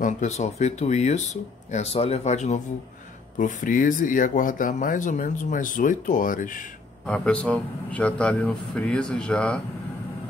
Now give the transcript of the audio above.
Pronto, pessoal, feito isso, é só levar de novo pro freezer e aguardar mais ou menos umas 8 horas. Ah, pessoal, já tá ali no freezer já.